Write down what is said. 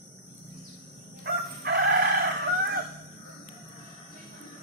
(no speech)